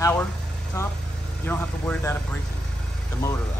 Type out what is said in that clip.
Power top, you don't have to worry about it breaking the motor.